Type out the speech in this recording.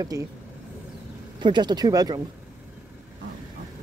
For just a two-bedroom.